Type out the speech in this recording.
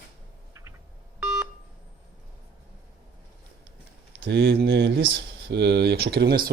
Ти не лізь, якщо керівництво.